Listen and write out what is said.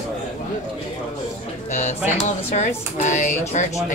Sentinel of the Stars, I charge. I